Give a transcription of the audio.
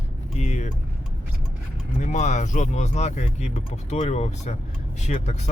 І немає жодного знака, який би повторювався ще так.